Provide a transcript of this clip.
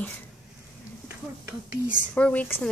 Poor puppies. 4 weeks and